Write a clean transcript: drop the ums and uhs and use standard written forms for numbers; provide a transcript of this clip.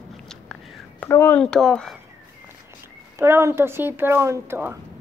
Pronto? Pronto, sì, pronto.